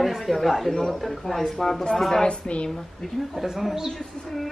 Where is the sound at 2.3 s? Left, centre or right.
Left.